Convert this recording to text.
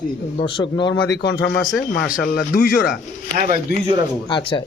দর্শক, নর্মাদি কনফার্ম আছে মাশাআল্লাহ, দুই জোড়া। হ্যাঁ ভাই, দুই জোড়া কবুতর। আচ্ছা।